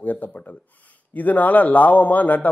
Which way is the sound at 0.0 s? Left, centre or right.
Left.